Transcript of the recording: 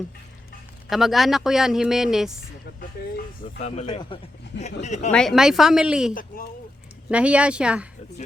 Kamag-anak ko yan, Jimenez. The family. My family. Nahiya siya. That's.